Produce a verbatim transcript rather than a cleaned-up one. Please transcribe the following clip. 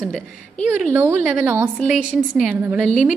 ഉണ്ട്. ഈ ഒരു ലോ ലെവൽ ഓസിലേഷൻസിനെയാണ് നമ്മൾ ലിമിറ്റ്.